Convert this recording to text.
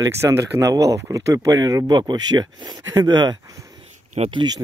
Александр Коновалов, крутой парень, рыбак вообще. Да, отлично.